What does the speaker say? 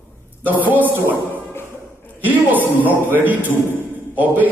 The first one, he was not ready to obey.